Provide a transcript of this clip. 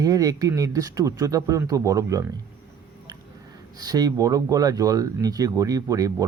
লেহের একটি নির্দিষ্ট উচ্চতা পর্যন্ত বরফ জমে। সেই বরফ গলা জল নিচে গড়িয়ে পড়ে।